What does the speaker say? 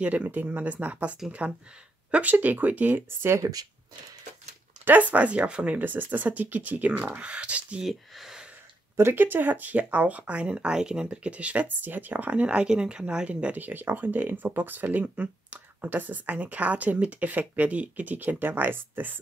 Mit denen man das nachbasteln kann. Hübsche Deko-Idee, sehr hübsch. Das weiß ich auch, von wem das ist. Das hat die Gitti gemacht. Die Brigitte hat hier auch einen eigenen, Brigitte Schwetz, die hat hier auch einen eigenen Kanal, den werde ich euch auch in der Infobox verlinken. Und das ist eine Karte mit Effekt. Wer die Gitti kennt, der weiß, das